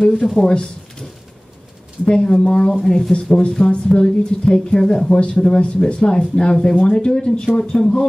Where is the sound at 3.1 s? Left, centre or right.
Left.